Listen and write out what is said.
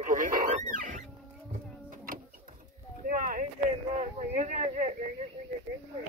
Yeah,